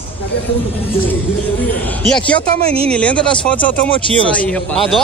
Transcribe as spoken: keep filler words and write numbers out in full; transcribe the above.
E aqui é o Tamanini, lenda das fotos automotivas. Isso aí, rapaziada. Adoro.